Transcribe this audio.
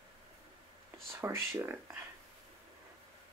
Just horseshoe it.